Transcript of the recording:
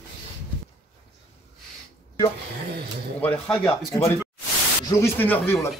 On va les haga. On va les. Joris énervé, on l'a.